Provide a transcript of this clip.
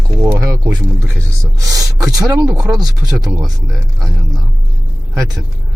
그거 해갖고 오신 분도 계셨어. 그 차량도 코라도 스포츠였던 것 같은데 아니었나? 하여튼.